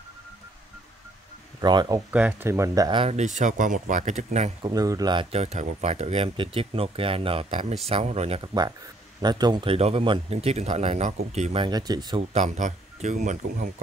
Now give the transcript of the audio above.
Rồi ok, thì mình đã đi sơ qua một vài cái chức năng cũng như là chơi thử một vài tựa game trên chiếc Nokia N86 rồi nha các bạn. Nói chung thì đối với mình, những chiếc điện thoại này nó cũng chỉ mang giá trị sưu tầm thôi, chứ mình cũng không.